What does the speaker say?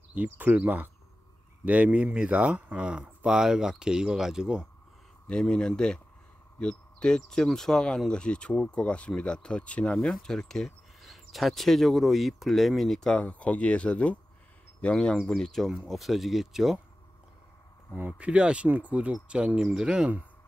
잎을 막 내밉니다. 빨갛게 익어가지고 내미는데 요때쯤 수확하는 것이 좋을 것 같습니다. 더 지나면 저렇게 자체적으로 잎을 내미니까 거기에서도 영양분이 좀 없어지겠죠. 필요하신 구독자님들은